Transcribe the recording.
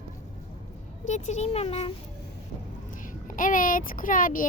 Getireyim hemen. Evet, kurabiye.